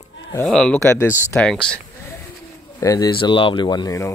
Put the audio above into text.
Oh, look at these tanks. And it's a lovely one, you know.